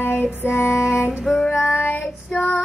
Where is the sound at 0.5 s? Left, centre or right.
Left.